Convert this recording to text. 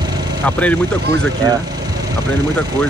Aprende muita coisa aqui, né? Aprende muita coisa.